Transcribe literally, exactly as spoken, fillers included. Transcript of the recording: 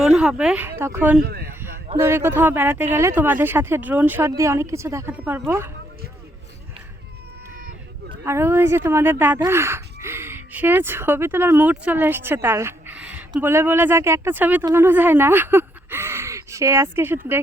Drone হবে তখন দূরে কোথাও বেড়াতে গেলে তোমাদের সাথে ড্রোন শট দিয়ে অনেক কিছু দেখাতে পারবো। আর ওই যে তোমাদের দাদা, সে ছবি তোলার মুড চলে এসছে তার, বলে বলে যাকে একটা ছবি তোলানো যায় না, সে আজকে শুধু।